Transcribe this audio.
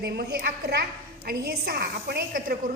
मग हे 11 आणि हे 6 आपण एकत्र करून.